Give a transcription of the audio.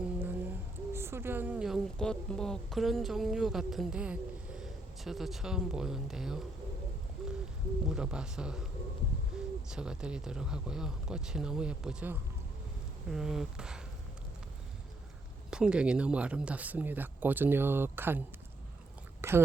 있는 수련연꽃 뭐 그런 종류 같은데 저도 처음 보는데요. 물어봐서 적어드리도록 하고요. 꽃이 너무 예쁘죠? 이렇게 풍경이 너무 아름답습니다. 고즈넉한 평.